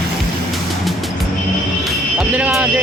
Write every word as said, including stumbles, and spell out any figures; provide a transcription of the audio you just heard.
Sabi nila nga, Jay.